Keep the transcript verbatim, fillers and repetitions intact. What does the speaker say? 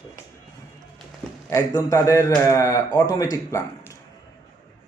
একদম তাদের automatic plant.